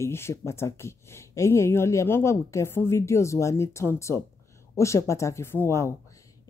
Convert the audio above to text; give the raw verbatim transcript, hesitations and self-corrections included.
Èyí ṣe pàtàkì. Ẹ̀yin èèyàn ilé, ẹ má gbàgbé kẹ́ fún videos wa ní thumbs up. Ó ṣe pàtàkì fún wa o.